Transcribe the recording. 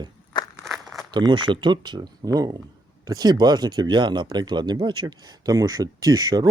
Тому що тут, ну, таких багажників я, наприклад, не бачив, тому що ті, що